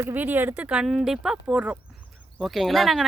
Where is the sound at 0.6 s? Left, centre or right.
Right.